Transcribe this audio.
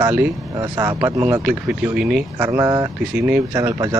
Kali sahabat mengeklik video ini karena di sini channel Belajar.